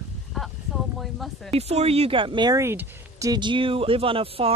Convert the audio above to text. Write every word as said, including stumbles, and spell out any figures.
あ、そう思います。 Before you got married, did you live on a farm?